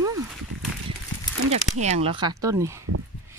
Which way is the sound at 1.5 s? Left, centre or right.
Centre.